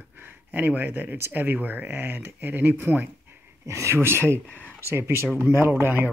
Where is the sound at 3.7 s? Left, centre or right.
Right.